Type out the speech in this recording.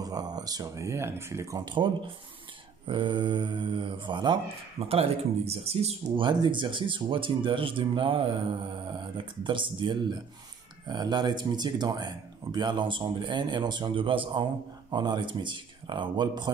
À surveiller، يعني في les contrôles. Voilà، نقرا عليكم l'exercice، وهذا l'exercice هو تندرج ضمن هذاك الدرس ديال l'arithmétique dans N ou bien l'ensemble N et notion de base en arithmétique. هو.